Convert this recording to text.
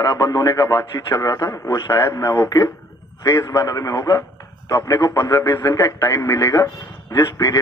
बंद होने का बातचीत चल रहा था, वो शायद ना होके फेज मैनर में होगा। तो अपने को 15-20 दिन का एक टाइम मिलेगा, जिस पीरियड।